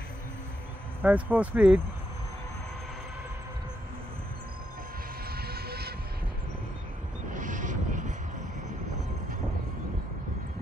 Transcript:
That's full speed.